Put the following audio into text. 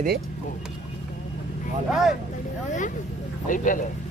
ఇది. అయిపోయలే.